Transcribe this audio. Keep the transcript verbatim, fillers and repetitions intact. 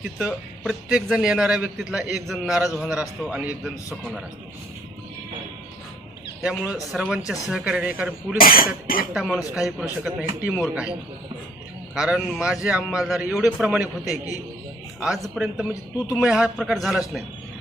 तिथं प्रत्येकजण येणाऱ्या व्यक्तीतला एक जण नाराज होणार असतो आणि एक जण सुख होणार असतो. त्यामुळं सर्वांच्या सहकार्याने, कारण पोलीस खात्यात एकटा माणूस काही करू शकत नाही, टीमवर्क आहे. कारण माझे अंमलदार एवढे प्रामाणिक होते की आजपर्यंत म्हणजे तू तुम्ही हा प्रकार झालाच नाही.